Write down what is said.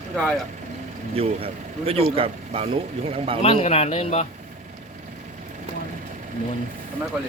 ผู้ชายอ่ะ อยู่ครับ ก็อยู่กับบ่าวนุอยู่ข้างหลังบ่าวนุ มั่นขนาดเลยบ่ มวน ทำไมก็